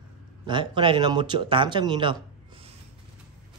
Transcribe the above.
Đấy, con này thì là 1.800.000 đồng.